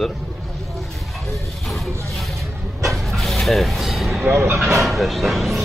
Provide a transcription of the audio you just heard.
Evet. Arkadaşlar.